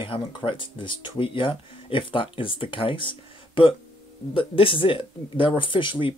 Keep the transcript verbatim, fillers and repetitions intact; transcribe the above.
Haven't corrected this tweet yet, if that is the case. But, but this is it. They're officially